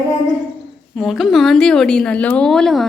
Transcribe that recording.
മുഖം മാന്തി ഓടി നല്ലോലെ.